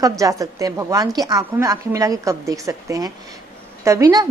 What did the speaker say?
कब जा सकते हैं, भगवान की आंखों में आंखें मिला के कब देख सकते हैं, तभी ना।